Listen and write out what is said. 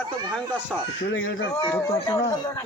তো ভয়ঙ্কর সাপ। চলে গেলে তো ধরতে পারতো না।